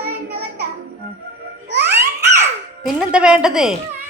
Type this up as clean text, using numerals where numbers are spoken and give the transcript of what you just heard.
പിന്നെന്താ വേണ്ടത്?